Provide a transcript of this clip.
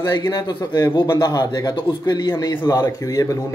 आएगी ना तो वो बंदा हार जाएगा, तो उसके लिए हमने ये सजा रखी हुई है, बलून।